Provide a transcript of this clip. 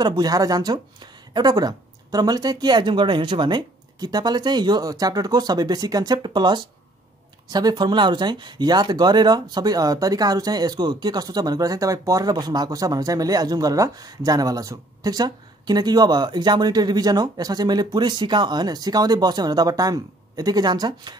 तर बुझाएर जान्छु एउटा कुरा। तर मैले चाहिँ के एज्युम गरेर हिँड्छु भने कि तपाईँले चाहिँ यो च्याप्टरको सबै basic concept plus सबै फर्मुलाहरू चाहिँ याद गरेर सबै तरिकाहरू चाहिँ यसको के कस्तो छ भन्ने कुरा चाहिँ तपाईँ पढेर बस्नु भएको छ भनेर चाहिँ मैले एज्युम गरेर जानेवाला छु, ठिक छ। किनकि यो अब exam oriented revision हो, यसमा चाहिँ मैले पुरै सिकाउँदै बस्यो भने त अब टाइम यतिकै जान्छ।